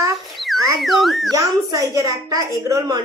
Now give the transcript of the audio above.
একদম ইয়াম সাইজের একটা এগরোল।